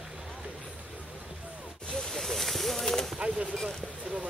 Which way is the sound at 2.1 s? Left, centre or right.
Centre.